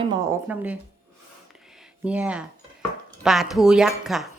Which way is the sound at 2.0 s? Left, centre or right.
Centre.